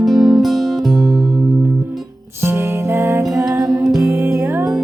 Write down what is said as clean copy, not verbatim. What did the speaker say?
지나간 기억.